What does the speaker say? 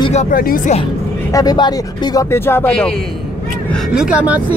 Big up producer. Everybody, big up the driver though. Look at my